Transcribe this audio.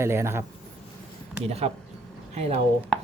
แล้วนะครับ นี่นะครับ ให้เรา